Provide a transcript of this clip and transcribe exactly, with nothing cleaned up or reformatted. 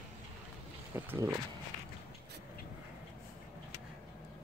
Got the little